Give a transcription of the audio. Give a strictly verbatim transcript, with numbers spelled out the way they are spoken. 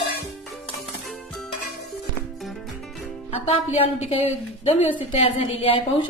आता आपली आलू टिक्की एकदम व्यवस्थित तयार झालेली आहे. पाहू.